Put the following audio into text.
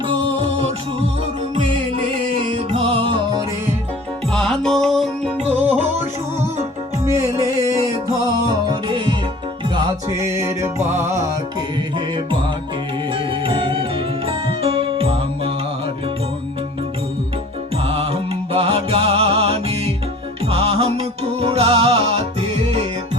সুর মেলে ধরে, আনন্দ সুর মেলে ধরে গাছের বাঁকে বাঁকে। আমার বন্ধু আম বাগানে আম কুড়াতে।